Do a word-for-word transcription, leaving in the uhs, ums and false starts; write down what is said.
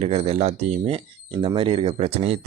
இருக்கிறது எல்லாத்தையுமே இந்த மாதிரி இருக்க பிரச்சனையை.